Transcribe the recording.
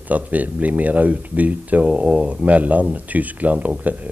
Att vi blir mera utbyte och mellan Tyskland och